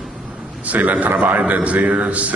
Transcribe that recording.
C'est le travail de dire.